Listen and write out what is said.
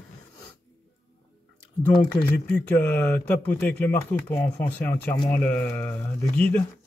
Donc j'ai plus qu'à tapoter avec le marteau pour enfoncer entièrement le guide.